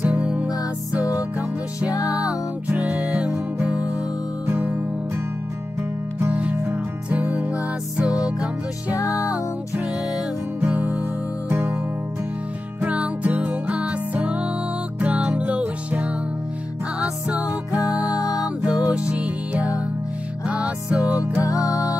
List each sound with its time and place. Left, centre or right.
0.0 s music: centre
2.7 s music: centre
4.5 s music: right
6.3 s music: right
9.1 s music: left
10.6 s music: right
12.8 s music: centre
18.0 s music: left
18.6 s music: centre